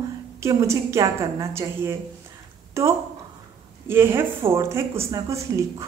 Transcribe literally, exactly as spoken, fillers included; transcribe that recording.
कि मुझे क्या करना चाहिए। तो ये है फोर्थ है, कुछ ना कुछ लिखो।